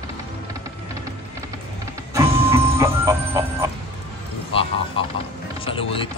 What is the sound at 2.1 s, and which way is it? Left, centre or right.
Music, centre.